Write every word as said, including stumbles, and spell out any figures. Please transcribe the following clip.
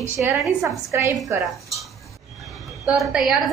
Share आणि subscribe करा. तर तयार.